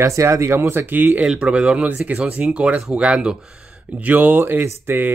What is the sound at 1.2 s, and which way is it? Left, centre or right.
Speech, centre.